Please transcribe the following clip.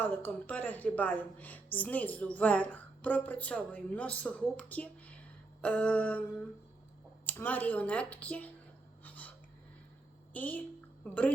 Валиком перегрібаємо знизу вверх, пропрацьовуємо носогубки, маріонетки і.